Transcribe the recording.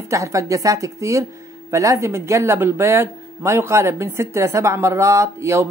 يفتح الفقاسات كثير، فلازم تقلب البيض ما يقارب من 6 ل 7 مرات يوميا.